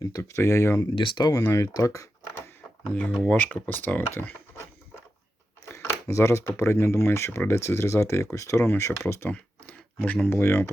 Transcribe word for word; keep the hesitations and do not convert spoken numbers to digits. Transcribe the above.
І тобто я його дістав, і навіть так його важко поставити. Зараз попередньо думаю, що прийдеться зрізати якусь сторону, щоб просто можна було його.